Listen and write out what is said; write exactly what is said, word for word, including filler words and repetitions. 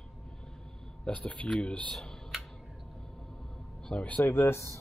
That's the fuse. So now we save this.